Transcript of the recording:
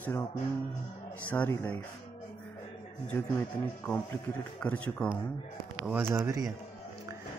रहा हूँ अपनी सारी लाइफ जो कि मैं इतनी कॉम्प्लिकेटेड कर चुका हूँ। आवाज़ आ भी रही है?